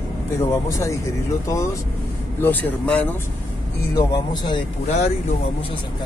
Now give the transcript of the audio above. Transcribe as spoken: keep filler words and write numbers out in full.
Pero vamos a digerirlo todos los hermanos y lo vamos a depurar y lo vamos a sacar.